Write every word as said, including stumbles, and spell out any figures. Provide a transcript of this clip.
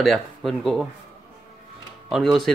Đẹp, vân gỗ. Onkyo.